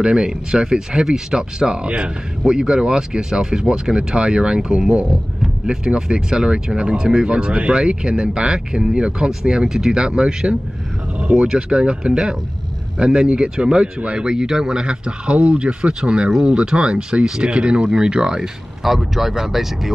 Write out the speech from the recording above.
What I mean? So if it's heavy stop start, what you've got to ask yourself is what's going to tire your ankle more? Lifting off the accelerator and having to move onto the brake and then back and, you know, constantly having to do that motion, or just going up and down. And then you get to a motorway where you don't want to have to hold your foot on there all the time, so you stick it in ordinary drive. I would drive around basically.